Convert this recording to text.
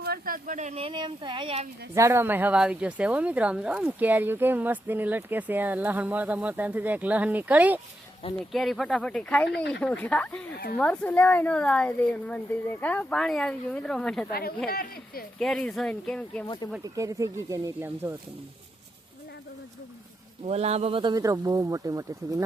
વરસાદ પડે ને એને એમ થાય અહીંયા આવી જશે. ઝાડવામાં હવા આવી ગયો છે હો મિત્રો. આમ જો, આમ કેરીઓ કેવી મસ્તીની લટકે છે. લહણ મળતા મળતા એમ થઈ જાય કે લહણની કળી અને કેરી ફટાફટી ખાઈ લઈ, મરસું લેવાય ન આવે દે, મન થઈ જાય. કા પાણી આવી ગયું મિત્રો મને તો. આમ કેરી જોઈને કેમ કે મોટી મોટી કેરી થઈ ગઈ કે નહીં, એટલે આમ જો તમે બોલા આંબામાં તો મિત્રો બહુ મોટી મોટી થઈ ગઈ.